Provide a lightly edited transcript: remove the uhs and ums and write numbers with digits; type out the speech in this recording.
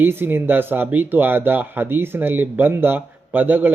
ಹದೀಸಿನಿಂದ ಸಾಬೀತು ಆದ ಹದೀಸಿನಲ್ಲಿ ಬಂದ ಪದಗಳ.